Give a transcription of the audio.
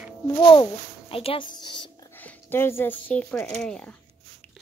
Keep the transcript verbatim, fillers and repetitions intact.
Whoa, I guess there's a secret area.